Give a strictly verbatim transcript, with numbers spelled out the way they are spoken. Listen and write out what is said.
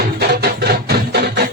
(no speech)